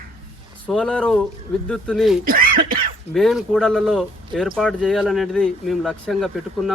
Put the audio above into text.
Solar విద్యుత్తుని main కూడళ్లలో ఏర్పాటు చేయాలనేది మేము లక్ష్యంగా పెట్టుకున్నాం.